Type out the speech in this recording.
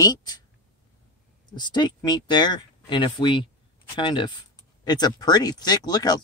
Meat, the steak meat there, and if we kind of, it's a pretty thick, look how